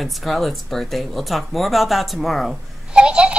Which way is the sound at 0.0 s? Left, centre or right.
Centre.